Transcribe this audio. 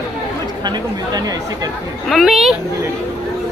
कुछ खाने को मिलता नहीं, ऐसे करती है। मम्मी।